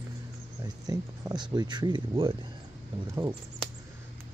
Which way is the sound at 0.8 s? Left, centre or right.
Centre.